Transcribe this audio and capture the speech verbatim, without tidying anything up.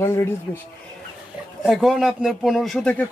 Ladies বেশি। এখন আপনার পনেরোশো থেকে।